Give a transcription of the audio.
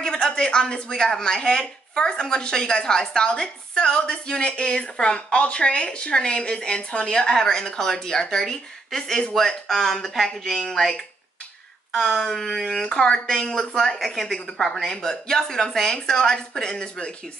Give an update on this wig I have in my head. First, I'm going to show you guys how I styled it. So this unit is from Outre. Her name is Antonia. I have her in the color DR30. This is what the packaging like card thing looks like. I can't think of the proper name, but y'all see what I'm saying. So I just put it in this really cute